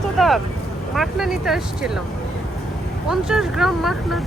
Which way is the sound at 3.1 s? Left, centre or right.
Centre.